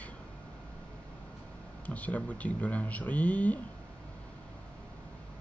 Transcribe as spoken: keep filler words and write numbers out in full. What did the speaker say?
C'est la boutique de lingerie.